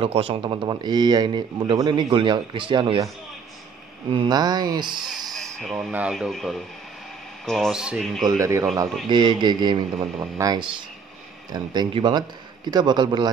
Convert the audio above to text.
Kosong teman-teman. Iya, ini mudah-mudahan ini golnya Cristiano ya. Nice, Ronaldo gol. Closing goal dari Ronaldo. GG Gaming teman-teman. Nice. Dan thank you banget. Kita bakal berlanjut.